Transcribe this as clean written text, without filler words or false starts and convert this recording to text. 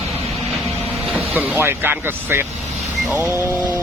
ต้นอ้อยการเกษตร โอ้